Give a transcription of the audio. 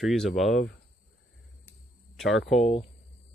Trees above, charcoal.